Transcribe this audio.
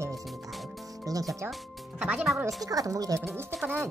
되어 있습니다. 굉장히 귀엽죠? 자, 마지막으로 이 스티커가 동봉이 되어 있군요. 이 스티커는